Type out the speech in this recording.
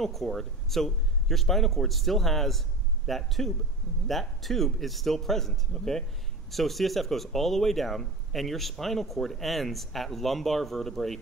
Cord. So your spinal cord still has that tube. That tube is still present, okay? So CSF goes all the way down, and your spinal cord ends at lumbar vertebrae.